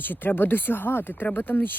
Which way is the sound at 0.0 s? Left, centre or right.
Left.